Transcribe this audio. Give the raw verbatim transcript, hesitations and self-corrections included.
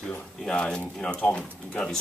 Yeah, and you know, I told him you got to be.